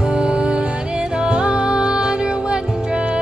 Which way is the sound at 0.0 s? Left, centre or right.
Right.